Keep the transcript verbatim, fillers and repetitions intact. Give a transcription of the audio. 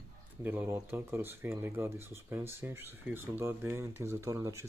de la roată, care o să fie legat de suspensie și o să fie soldat de întinzătoarele acestea.